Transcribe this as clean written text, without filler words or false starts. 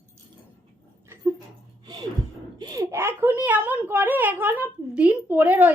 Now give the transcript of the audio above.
এখনই এমন করে, এখনো দিন পড়ে রয়েছে।